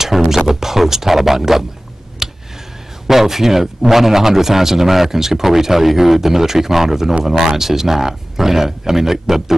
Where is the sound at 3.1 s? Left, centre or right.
Centre.